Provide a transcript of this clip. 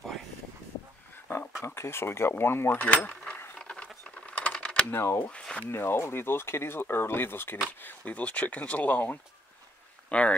Oh, okay, so we got one more here. No, no, leave those kitties, or leave those kitties, leave those chickens alone. All right.